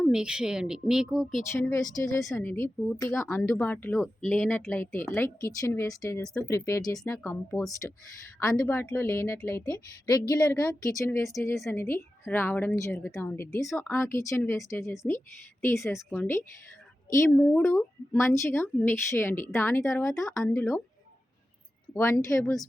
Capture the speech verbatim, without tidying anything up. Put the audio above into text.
Mix చేయండి. మీకు kitchen wastages అనేది పూర్తిగా అందుబాటులో లేనట్లయితే, లైక్ కిచెన్ వేస్టేజెస్తో ప్రిపేర్ చేసిన కంపోస్ట్ అందుబాటులో లేనట్లయితే రెగ్యులర్గా కిచెన్ వేస్టేజెస్ అనేది రావడం జరుగుతూ ఉండిద్ది. సో ఆ కిచెన్ వేస్టేజెస్ని తీసేసుకోండి. ఈ మూడు మంచిగా మిక్స్ చేయండి. దాని తర్వాత అందులో వన్ టేబుల్.